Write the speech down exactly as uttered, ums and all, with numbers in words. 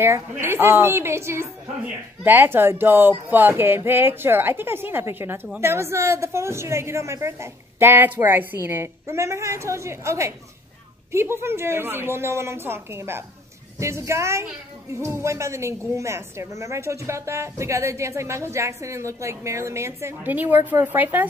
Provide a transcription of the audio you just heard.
There. Um, This is me, bitches. Come here. That's a dope fucking picture. I think I've seen that picture not too long ago. That was uh, the photo shoot I did on my birthday. That's where I seen it. Remember how I told you? Okay. People from Jersey will know what I'm talking about. There's a guy who went by the name Ghoul Master. Remember I told you about that? The guy that danced like Michael Jackson and looked like Marilyn Manson? Didn't he work for Fright Fest?